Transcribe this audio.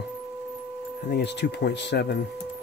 I think it's 2.7.